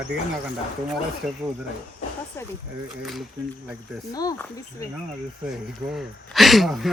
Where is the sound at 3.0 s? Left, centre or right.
Centre.